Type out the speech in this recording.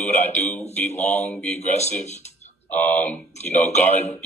What I do, be long, be aggressive, guard.